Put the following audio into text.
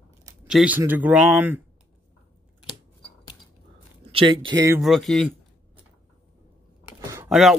Jason DeGrom. Jake Cave rookie. I got